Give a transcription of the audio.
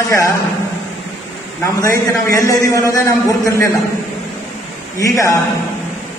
ನಮ್ದೈತಿ, ನಾವು ಎಲ್ಲಿದ್ದೀವಿ ಅನ್ನೋದೇ ನಮ್ಗೆ ಗುರುತಿರ್ಲಿಲ್ಲ. ಈಗ.